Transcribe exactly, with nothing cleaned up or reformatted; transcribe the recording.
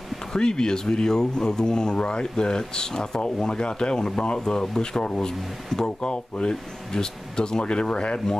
Previous video of the one on the right that I thought when I got that one the, the bush guard was broke off, but it just doesn't look like it ever had one.